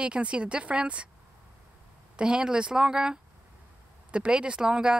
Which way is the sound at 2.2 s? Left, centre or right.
Centre.